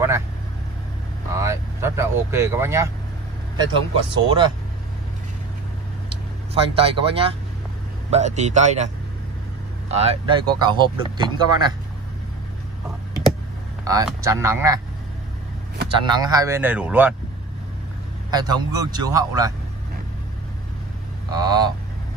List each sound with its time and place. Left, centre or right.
1.3 s speech: centre
6.0 s vehicle: centre
8.1 s a man's voice: centre
13.8 s speech: centre
16.1 s speech: centre
18.3 s speech: centre
21.3 s speech: centre